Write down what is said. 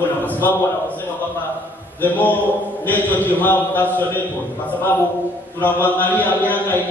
Kwa sababu wanaposema kwamba the more network you have, that's your network, kwa sababu tunapoangalia miaka.